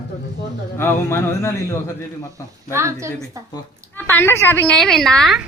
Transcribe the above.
మన వదినాలు ఇల్లు ఒకసారి చెప్పి మొత్తం బయట నుంచి చెప్పి పో. పండుగ షాపింగ్ అయిపోయిందా?